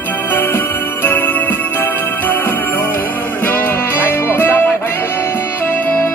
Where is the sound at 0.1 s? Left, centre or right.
Left.